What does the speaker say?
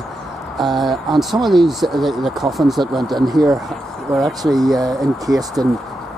And some of these, the coffins that went in here were actually encased in